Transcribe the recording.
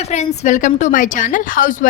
Friends, welcome to my channel house.